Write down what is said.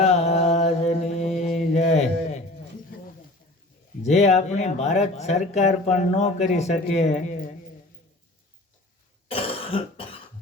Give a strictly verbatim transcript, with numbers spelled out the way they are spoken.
મહારાજની જય. જે આપણી ભારત સરકાર પણ ન કરી શકે.